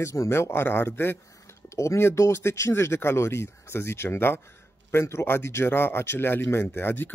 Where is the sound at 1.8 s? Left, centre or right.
Left.